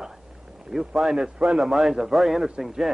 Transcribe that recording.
You find this friend of mine's a very interesting gent.